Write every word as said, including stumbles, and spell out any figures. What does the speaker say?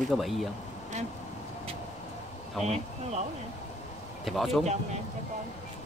Có bị gì không? Anh. Không. Nè, con lỗ nè. Thì bỏ xuống. Chồng nè, cho coi.